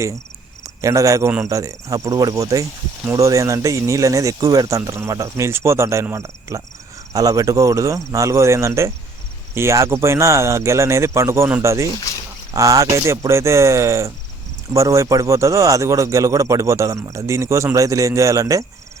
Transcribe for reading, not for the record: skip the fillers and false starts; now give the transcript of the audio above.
ఎండగాయకుండా ఉంటుంది, అప్పుడు పడిపోతాయి. మూడోది ఏంటంటే ఈ నీళ్ళు అనేది ఎక్కువ పెడుతుంటారు అనమాట, నిలిచిపోతుంటాయి అనమాట. అట్లా అలా పెట్టుకోకూడదు. నాలుగోది ఏంటంటే ఈ ఆకు పైన గెల అనేది పండుకొని ఉంటుంది. ఆ ఆకు అయితే ఎప్పుడైతే బరువు అయి పడిపోతుందో అది కూడా గెల కూడా పడిపోతుంది అనమాట. దీనికోసం రైతులు ఏం చేయాలంటే